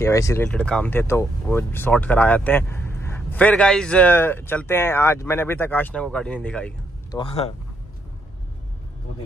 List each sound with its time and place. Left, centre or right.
0.0 s speech: centre
7.2 s speech: centre